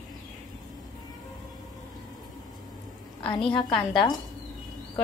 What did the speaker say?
आणि हा कांदा.